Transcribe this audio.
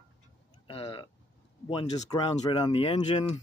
One just grounds right on the engine.